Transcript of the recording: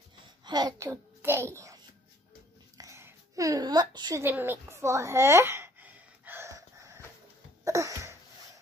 Her today. What should I make for her?